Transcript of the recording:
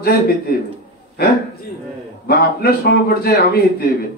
হইতে হবে, হ্যাঁ, বা আপনার সমপর্যায়ে আমি হইতে হবে।